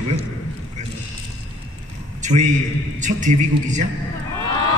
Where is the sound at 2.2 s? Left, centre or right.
Right.